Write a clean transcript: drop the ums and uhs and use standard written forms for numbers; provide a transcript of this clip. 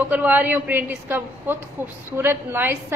करवा रही हूँ। प्रिंट इसका बहुत खूबसूरत नाइस।